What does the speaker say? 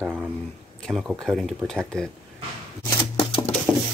chemical coating to protect it.